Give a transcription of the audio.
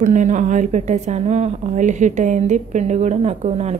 ఇప్పుడు నేను ఆయిల్ పెట్టేశాను. ఆయిల్ హీట్ అయింది. పిండి కూడా నాకు.